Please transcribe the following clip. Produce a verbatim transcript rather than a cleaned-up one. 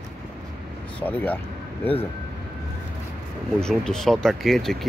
Só ligar, beleza? Tamo junto, o sol tá quente aqui.